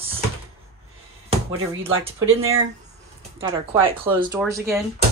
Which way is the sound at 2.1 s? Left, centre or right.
Right.